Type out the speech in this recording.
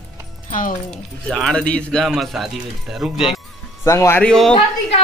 हाँ। जाड़ दिस गा, मैं शादी होता, रुक जाए। संगवारी हो।